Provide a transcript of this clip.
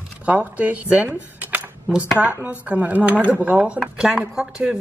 Brauchte ich. Senf, Muskatnuss kann man immer mal gebrauchen. Kleine Cocktail.